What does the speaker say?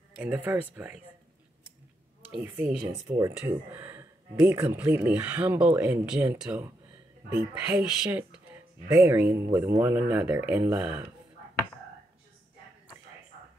In the first place. Ephesians 4:2. Be completely humble and gentle. Be patient, bearing with one another in love.